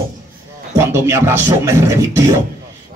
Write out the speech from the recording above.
Cuando me abrazó, me revistió.